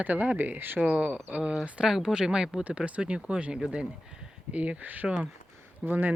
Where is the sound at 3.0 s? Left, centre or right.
Right.